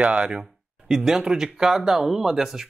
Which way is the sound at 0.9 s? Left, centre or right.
Centre.